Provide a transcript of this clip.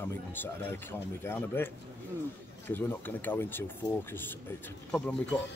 Something on Saturday, calm me down a bit, because we're not going to go until 4, because it's a problem we've got.